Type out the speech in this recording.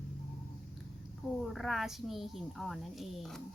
ภูราชินีหินอ่อนนั่นเอง